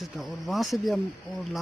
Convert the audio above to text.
था और वहाँ से भी हम और।